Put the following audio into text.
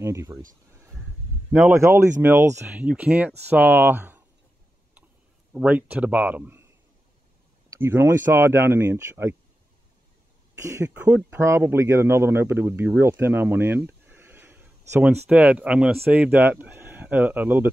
Antifreeze. Now, like all these mills, you can't saw right to the bottom. You can only saw down an inch. I could probably get another one out, but it would be real thin on one end. So instead, I'm going to save that a little bit.